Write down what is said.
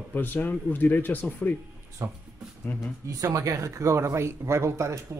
Já os direitos já são free. São. Isso é uma guerra que agora vai voltar a explodir.